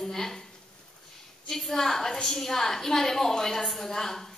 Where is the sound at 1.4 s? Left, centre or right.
Centre.